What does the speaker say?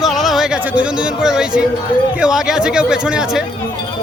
আলাদা হয়ে গেছে, দুজন দুজন করে রয়েছি, কেউ আগে আছে কেউ পেছনে আছে।